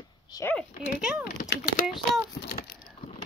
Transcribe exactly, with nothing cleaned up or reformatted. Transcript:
Sure, here you go. Take it for yourself.